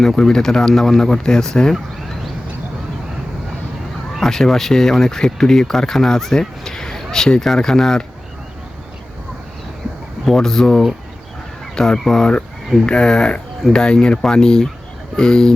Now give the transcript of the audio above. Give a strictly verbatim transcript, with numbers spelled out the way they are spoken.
নৌকোর ভিতরে তারা রান্না বান্না করতে আছে। আশেপাশে অনেক ফ্যাক্টরি কারখানা আছে, সেই কারখানার বর্জ্য, তারপর ডাইংয়ের পানি এই।